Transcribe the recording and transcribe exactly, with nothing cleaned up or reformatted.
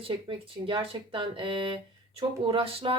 Çekmek için gerçekten e, çok uğraşlar.